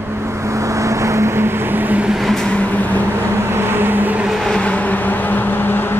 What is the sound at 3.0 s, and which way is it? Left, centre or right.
Vehicle, right.